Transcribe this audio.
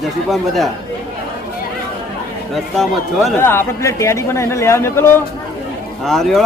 જશુભાઈ બધા રસ્તામાં જ છો ને? આપણે પેલે ટેડી બને એને લેવા મેકલો. હારું.